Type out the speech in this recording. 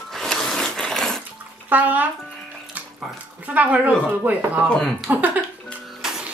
大哥，吃大块肉吃过瘾啊！嗯。